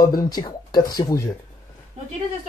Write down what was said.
بالمتيك كتخشي في وجهك. No tienes.